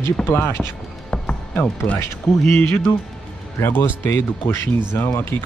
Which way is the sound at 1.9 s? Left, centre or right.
Left.